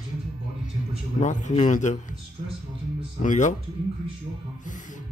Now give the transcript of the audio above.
Rock, what do you want to do? Want to go?